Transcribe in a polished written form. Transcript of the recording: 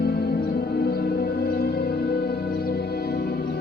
(no speech)